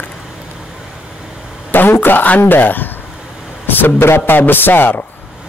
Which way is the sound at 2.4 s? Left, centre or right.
Left.